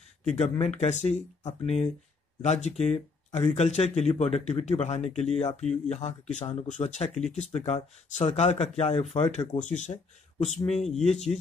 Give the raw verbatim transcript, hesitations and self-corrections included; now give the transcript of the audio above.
कि गवर्नमेंट कैसे अपने राज्य के एग्रीकल्चर के लिए प्रोडक्टिविटी बढ़ाने के लिए या फिर यहाँ के किसानों को सुरक्षा के लिए किस प्रकार सरकार का क्या एफर्ट है, कोशिश है, उसमें ये चीज़।